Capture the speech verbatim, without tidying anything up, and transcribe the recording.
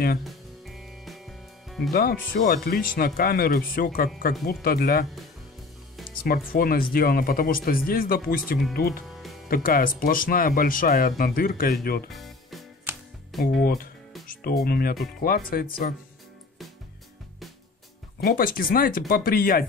Да, все отлично, камеры, все как, как будто для смартфона сделано. Потому что здесь, допустим, тут такая сплошная большая одна дырка идет. Вот, что он у меня тут клацается. Кнопочки, знаете, поприятнее.